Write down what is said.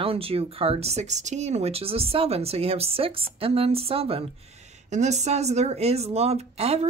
You, card 16, which is a 7. So you have 6 and then 7. And this says there is love everywhere.